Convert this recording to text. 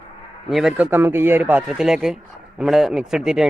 ഇനി ഇവർക്കൊക്കെ നമുക്ക് ഈ ഒരു പാത്രത്തിലേക്ക് നമ്മുടെ മിക്സ് എടുത്തിട്ട്.